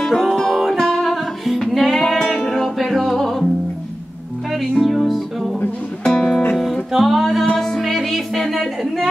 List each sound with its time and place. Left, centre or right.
0.4 s music: centre
1.1 s music: centre
4.5 s music: centre
6.0 s music: centre
6.9 s music: centre